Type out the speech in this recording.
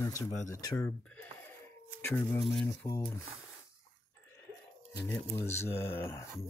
Sensor by the turbo manifold, and it was